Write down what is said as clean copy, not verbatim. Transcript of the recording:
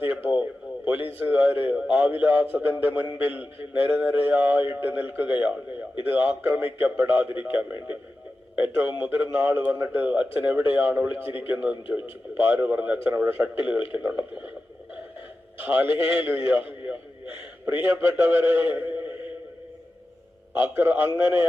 എത്തിയപ്പോ പോലീസുകാര് ആവിലാസത്തിന്റെ മുൻപിൽ നിരനിരയായിട്ട് നിൽക്കുകയാണ്, ഇത് ആക്രമിക്കപ്പെടാതിരിക്കാൻ വേണ്ടി. ഏറ്റവും മുതിർന്ന ആള് വന്നിട്ട് അച്ഛൻ എവിടെയാണ് ഒളിച്ചിരിക്കുന്നതെന്ന് ചോദിച്ചു. അപ്പൊ ആര് പറഞ്ഞു, അച്ഛൻ അവിടെ ഷട്ടിൽ കളിക്കുന്നുണ്ടെന്ന്. ഹല്ലേലൂയ. പ്രിയപ്പെട്ടവരെ, അങ്ങനെ.